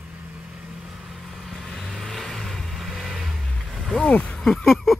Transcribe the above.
Oh.